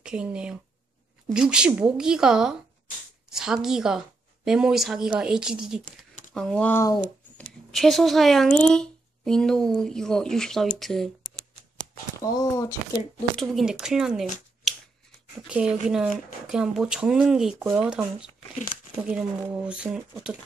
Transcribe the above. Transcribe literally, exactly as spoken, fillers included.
이렇게 있네요. 육십오 기가, 사 기가, 메모리 사 기가, 에이치디디. 아, 와우. 최소 사양이 윈도우 이거 육십사 비트. 어, 제게 노트북인데 큰일 났네요. 이렇게 여기는 그냥 뭐 적는 게 있고요. 다음 여기는 무슨 어떤.